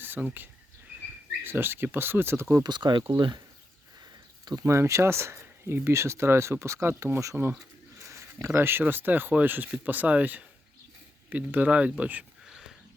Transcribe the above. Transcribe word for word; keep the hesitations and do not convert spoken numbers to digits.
Свинки все ж таки пасуться, тако випускаю, коли тут маємо час, їх більше стараюсь випускати, тому що воно краще росте, ходять, щось підпасають, підбирають, бачу.